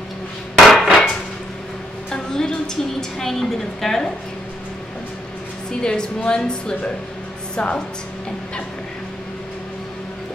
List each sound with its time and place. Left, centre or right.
0.7 s hammer: centre
2.0 s a woman's voice: centre
5.7 s a woman's voice: centre